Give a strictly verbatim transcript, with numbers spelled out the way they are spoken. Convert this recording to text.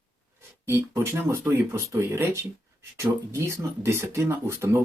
І почнемо з тої простої речі, що дійсно десятина установлена.